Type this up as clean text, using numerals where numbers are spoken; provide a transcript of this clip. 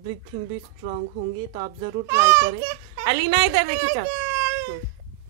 Breathing भी strong होंगी, तो आप ज़रूर ट्राई करें। अलीना इधर देखिए, चल।